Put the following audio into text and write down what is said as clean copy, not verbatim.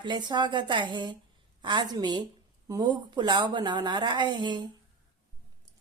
आपले स्वागत आहे. आज मी मूग पुलाव बनवणार आहे.